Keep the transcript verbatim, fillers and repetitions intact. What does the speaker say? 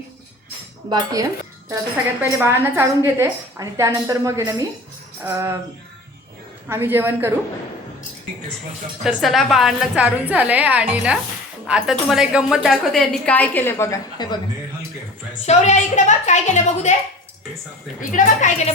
बाकी आहे. तर आता सगळ्यात पहिले बाळांना चारून घेते आणि त्यानंतर मग आहे ना मी अं, आम्ही जेवण करू. तर चला, बाळांना चारून झालंय आणि ना आता तुम्हाला एक गंमत दाखवते, यांनी काय केलंय बघा. हे बघा शौर्य, इकडे बघ काय केलं, बघू दे. इकडे बघ काय केलं.